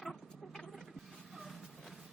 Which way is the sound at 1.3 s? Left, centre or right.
Centre.